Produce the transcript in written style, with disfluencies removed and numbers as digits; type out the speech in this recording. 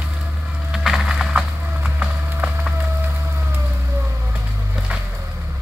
(no speech)